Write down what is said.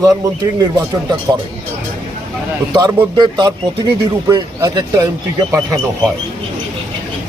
প্রধানমন্ত্রীর নির্বাচনটা করে, তো তার মধ্যে তার প্রতিনিধি রূপে এক একটা এমপিকে পাঠানো হয়।